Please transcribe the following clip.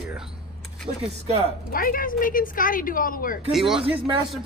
Look at Scott. Why are you guys making Scotty do all the work? Because it was his master.